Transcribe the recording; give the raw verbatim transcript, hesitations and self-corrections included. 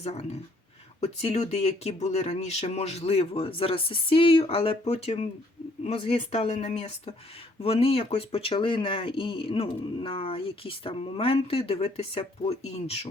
Оці люди, які були раніше, можливо, за Росією, але потім мозги стали на місто, вони якось почали на, і, ну, на якісь там моменти дивитися по-іншому.